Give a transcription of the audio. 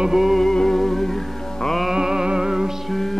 I'll see.